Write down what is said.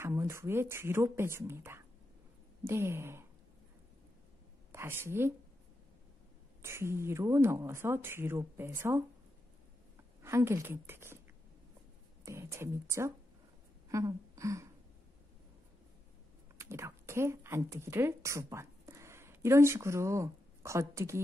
감은 후에 뒤로 빼줍니다. 네, 다시 뒤로 넣어서 뒤로 빼서 한길긴뜨기. 네, 재밌죠? 이렇게 안뜨기를 두 번. 이런 식으로 겉뜨기.